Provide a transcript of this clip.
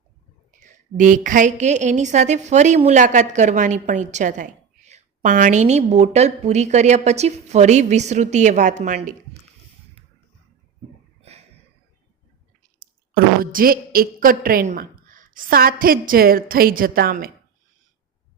દેખાય કે એની સાથે ફરી મુલાકાત કરવાની પણ ઈચ્છા થાય. પાણીની બોટલ પૂરી કર્યા પછી ફરી વિશ્રુતિએ વાત માંડી. રોજે એક જ ટ્રેનમાં સાથે જ થઈ જતા અમે.